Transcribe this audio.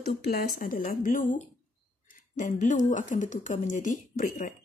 2 plus adalah blue dan blue akan bertukar menjadi brick red.